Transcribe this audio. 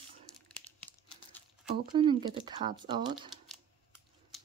Open and get the cards out.